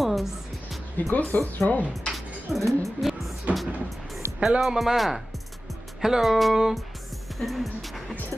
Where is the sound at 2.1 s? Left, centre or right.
Centre.